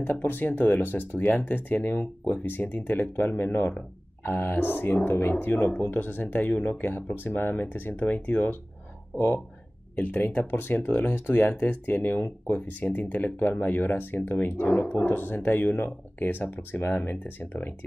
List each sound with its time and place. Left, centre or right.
0.0 s speech: left
9.9 s speech: left
14.3 s speech: left